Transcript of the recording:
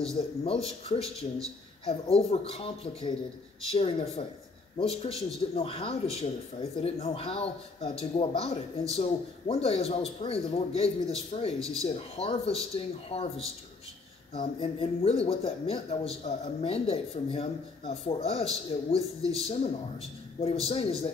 Is that most Christians have overcomplicated sharing their faith. Most Christians didn't know how to share their faith. They didn't know how to go about it. And so one day as I was praying, the Lord gave me this phrase. He said, harvesting harvesters. And really what that meant, that was a mandate from him for us with these seminars. What he was saying is that